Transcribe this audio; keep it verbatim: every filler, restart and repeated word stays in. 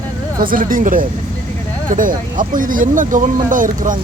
ஃபெசிலிட்டியும் கிடையாது. கிடையாது. அப்போ இது என்ன கவர்மெண்ட்டாக இருக்கிறாங்க?